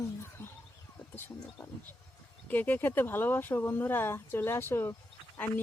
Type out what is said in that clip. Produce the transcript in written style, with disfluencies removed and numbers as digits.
কত সুন্দর পালং শাক। কে কে খেতে ভালোবাসো বন্ধুরা, চলে আসো আর।